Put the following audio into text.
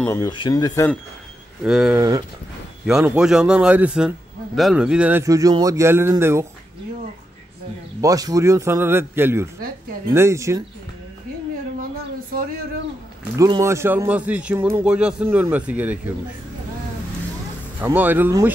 Anlamı yok. Şimdi sen yani kocandan ayrısın, değil mi? Bir tane çocuğun var, gelirin de yok. Yok. Başvuruyorsun, sana red geliyor. Red geliyor. Ne için? Bilmiyorum, anlamıyorum. Soruyorum. Dul maaşı alması için bunun kocasının ölmesi gerekiyormuş. Ama ayrılmış.